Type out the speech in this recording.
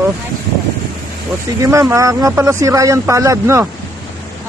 O sige ma'am, nga pala si Ryan Palad, no?